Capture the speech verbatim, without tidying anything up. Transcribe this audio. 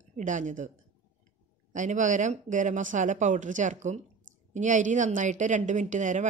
ഇടാഞ്ഞത്. അതിന് പകരം ഗരം മസാല പൗഡർ ചേർക്കും. ഇനി അരി നന്നായിട്ട് രണ്ട് മിനിറ്റ് നേരം.